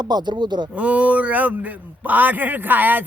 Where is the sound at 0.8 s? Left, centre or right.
Centre.